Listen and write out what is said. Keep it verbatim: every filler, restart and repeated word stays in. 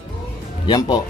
Yan po.